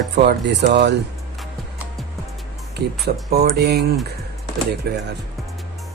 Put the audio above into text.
For this all, keep supporting. तो देख लो यार।